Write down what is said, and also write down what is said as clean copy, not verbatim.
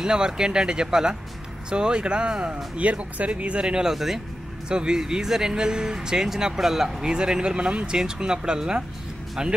Work ఏంటంటే చెప్పాలా, so ఇక్కడ ఇయర్కి ఒకసారి వీసా రెన్యువల్ అవుతుంది. So visa renewal చేయించినప్పుడల్లా, visa renewal మనం చేయించుకున్నప్పుడల్లా 100